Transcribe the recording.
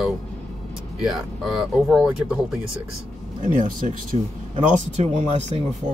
Overall I give the whole thing a 6. And yeah, 6 too. And also too, one last thing before